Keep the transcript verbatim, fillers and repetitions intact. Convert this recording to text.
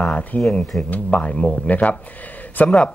เที่ยงถึงบ่ายโมงนะครับ สำหรับ